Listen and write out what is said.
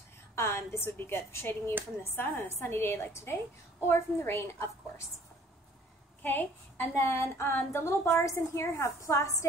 This would be good for shading you from the sun on a sunny day like today, or from the rain, of course. Okay, and then the little bars in here have plastic.